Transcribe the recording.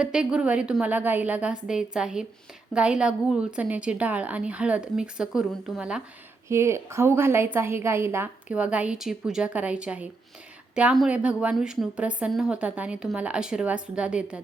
प्रत्येक गुरुवारी तुम्हाला गाईला घास द्यायचा आहे. गाईला गूळ, चण्याची डाळ आणि हळद मिक्स करून तुम्हाला हे खाऊ घालायचं आहे गाईला किंवा गाईची पूजा करायची आहे. त्यामुळे भगवान विष्णू प्रसन्न होतात आणि तुम्हाला आशीर्वादसुद्धा देतात.